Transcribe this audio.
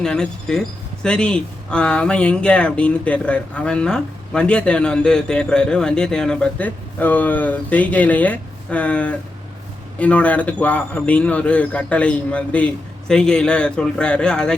நினச்சிட்டு சரி அவன் எங்கே அப்படின்னு தேடுறாரு. அவன்னா வந்தியத்தேவனை வந்து தேடுறாரு. வந்தியத்தேவனை பார்த்து செய்கையிலேயே என்னோட இடத்துக்கு வா அப்படின்னு ஒரு கட்டளை மாதிரி செய்கையில் சொல்கிறாரு. அதை.